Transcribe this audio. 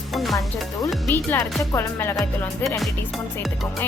Spoon மஞ்சத்தூள், வீட்டில் அரைச்ச குழம்பு மிளகாய்த்தூள் வந்து 2 டீஸ்பூன் சேர்த்துக்கோங்க.